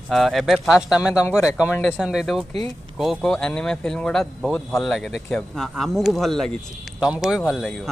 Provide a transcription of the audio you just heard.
ଏବେ ଫାଷ୍ଟ ଆମେ ତମକୁ ରେକମେଣ୍ଡେସନ ଦେଇଦେବୁ କି କୋଉ କୋଉ ଆନିମେ ଫିଲ୍ମ ଗୁଡ଼ା ବହୁତ ଭଲ ଲାଗେ ଦେଖିବାକୁ। ଆମକୁ ଭଲ ଲାଗିଛି। ତମକୁ ବି ଭଲ ଲାଗିବ।